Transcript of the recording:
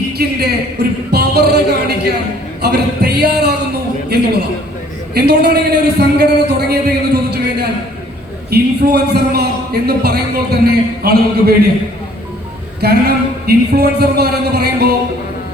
കിക്കിന്റെ ഒരു പവർ കാണിക്കാൻ അവർ തയ്യാറാകുന്നു എന്നുള്ളതാണ്. എന്തുകൊണ്ടാണ് ഇങ്ങനെ ഒരു സംഘടന തുടങ്ങിയത് എന്ന് ചോദിച്ചു കഴിഞ്ഞാൽ, ഇൻഫ്ലുവൻസർമാർ എന്ന് പറയുമ്പോൾ തന്നെ ആളുകൾക്ക് പേടിയാണ്. കാരണം ഇൻഫ്ലുവൻസർമാർ എന്ന് പറയുമ്പോൾ